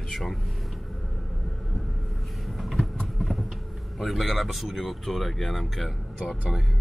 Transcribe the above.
Mondjuk legalább a szúnyogoktól reggel nem kell tartani.